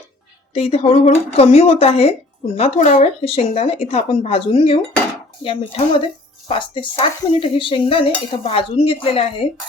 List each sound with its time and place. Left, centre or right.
0.5 s dishes: left